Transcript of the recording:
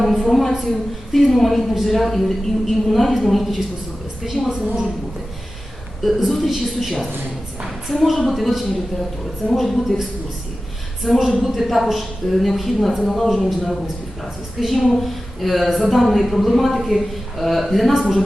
Інформацію з різноманітних джерел і у найрізноманітніші способи. Скажімо, це можуть бути зустрічі з сучасними митцями, це може бути вивчення літератури, це можуть бути екскурсії, це може бути також необхідно це налагодження міжнародної співпраці. Скажімо, за даної проблематики для нас може.